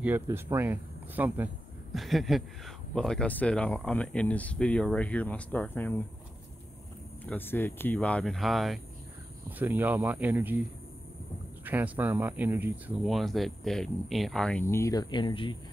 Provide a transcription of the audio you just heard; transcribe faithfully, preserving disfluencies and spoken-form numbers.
He up there spraying something. But like I said, I'm, I'm gonna end this video right here, my star family. Like I said, keep vibing high. I'm sending y'all my energy, transferring my energy to the ones that, that are in need of energy.